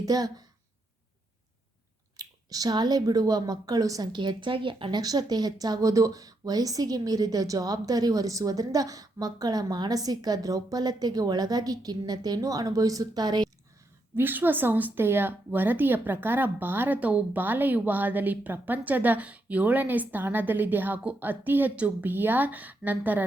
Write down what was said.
ಶಾಲೆ ಬಿಡುವ ಮಕ್ಕಳ ಸಂಖ್ಯೆ ಹೆಚ್ಚಾಗಿ ಅನಕ್ಷರತೆ ಹೆಚ್ಚಾಗೋದು. ವಯಸ್ಸಿಗೆ ಮೀರಿದ ಜವಾಬ್ದಾರಿ ಹೊರಿಸುವುದರಿಂದ ಮಕ್ಕಳ ಮಾನಸಿಕ ದೌರ್ಬಲ್ಯತೆಗೆ ಒಳಗಾಗಿ ಖಿನ್ನತೆಯನ್ನು ಅನುಭವಿಸುತ್ತಾರೆ. ವಿಶ್ವಸಂಸ್ಥೆಯ ವರದಿಯ ಪ್ರಕಾರ ಭಾರತವು ಬಾಲ್ಯ ವಿವಾಹದಲ್ಲಿ ಪ್ರಪಂಚದ 7ನೇ ಸ್ಥಾನದಲ್ಲಿದೆ ಹಾಗೂ ಅತಿ ಹೆಚ್ಚು ಬಿಹಾರ್ ನಂತರ.